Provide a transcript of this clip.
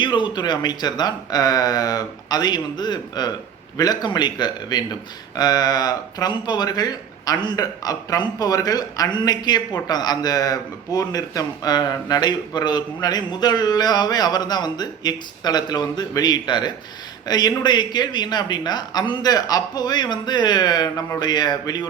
வெளியுறவுத்துறை அமைச்சர் தான் அதை வந்து விளக்கமளிக்க வேண்டும். ட்ரம்ப் அவர்கள் அன்னைக்கே போட்டாங்க. அந்த போர் நிறுத்தம் நடைபெறதுக்கு முன்னாலே முதலாவே அவர் தான் வந்து எக்ஸ் தளத்தில் வந்து வெளியிட்டார். என்னுடைய கேள்வி என்ன அப்படின்னா, அந்த அப்போவே வந்து நம்மளுடைய வெளியுறவு